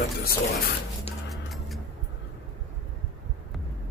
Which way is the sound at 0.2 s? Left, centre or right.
Left.